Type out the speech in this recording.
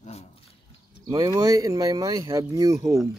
Moy Moy and Maymay have new home.